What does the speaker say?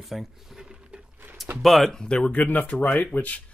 But they were good enough to write, which